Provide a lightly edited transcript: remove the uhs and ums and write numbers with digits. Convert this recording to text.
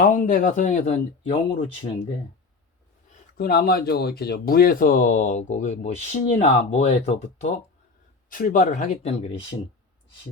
가운데가 서양에서는 0으로 치는데 그건 아마 이렇게 무에서 거기 뭐 신이나 뭐에서부터 출발을 하기 때문에 그래. 신.